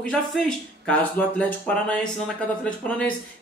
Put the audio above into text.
Já fez. Caso do Atlético Paranaense, lá na casa do Atlético Paranaense.